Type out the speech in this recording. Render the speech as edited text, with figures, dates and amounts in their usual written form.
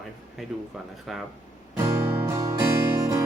ให้ดูก่อนนะครับ